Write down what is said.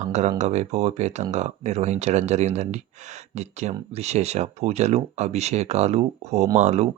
అంగరంగ వైభవోపేతంగా నిర్వహించడం జరిగిందండి. నిత్యం విశేష పూజలు, అభిషేకాలు, హోమాలు.